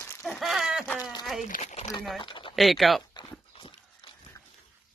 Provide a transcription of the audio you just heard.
Hey, Bruno. There you go.